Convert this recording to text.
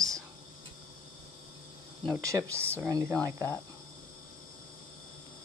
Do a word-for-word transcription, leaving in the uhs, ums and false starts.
No chips or anything like that.